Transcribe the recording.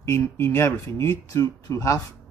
In everything. You need to have.